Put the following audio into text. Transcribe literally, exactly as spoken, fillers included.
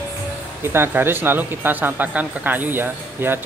Kita garis lalu kita santakan ke kayu ya, biar.